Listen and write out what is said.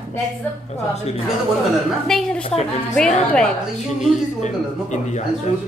That's the problem. You have the one color, na? Nee, er staat wereldwijd. You use this one color, no problem. India. I'll show you.